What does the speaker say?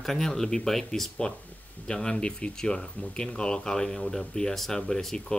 Makanya lebih baik di spot, jangan di future. Mungkin kalau kalian yang udah biasa beresiko.